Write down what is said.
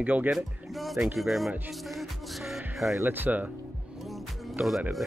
Go get it. Thank you very much. All right, let's throw that in there.